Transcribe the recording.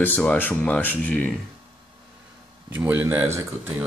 Ver se eu acho um macho de Molinésia que eu tenho